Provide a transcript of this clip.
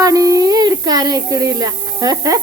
പണി എടുക്കാനേക്കണില്ല.